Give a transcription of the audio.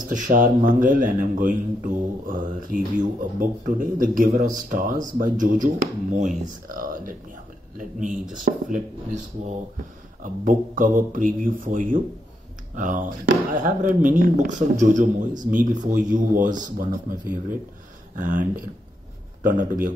Tushar Mangal and I'm going to review a book today, The Giver of Stars by Jojo Moyes. Let me just flip this for a book cover preview for you. I have read many books of Jojo Moyes. Me Before You was one of my favorite, and it turned out to be a